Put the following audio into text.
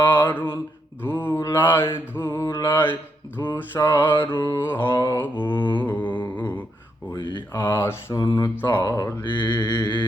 ধুলায় ধুলায় ধূসর হব ওই আসন তলে।